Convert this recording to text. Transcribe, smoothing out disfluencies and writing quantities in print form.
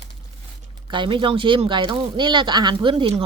ไก่ไม่ลองชิม ไก่ต้องนี่แหละอาหารพื้นถิ่น